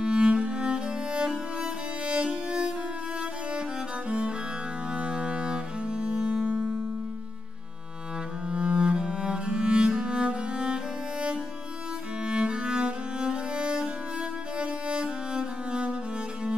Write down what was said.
(no speech)